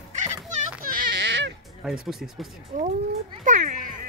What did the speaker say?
Ajde, spusti je, spusti je.